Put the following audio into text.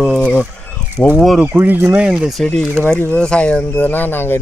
ஒவ்வொரு குழிக்குமே இந்த செடி இது மாதிரி விவசாயம் இருந்ததுன்னா நாங்கள்.